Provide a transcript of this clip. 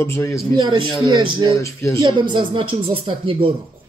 Dobrze jest w miarę świeży. Ja bym zaznaczył z ostatniego roku.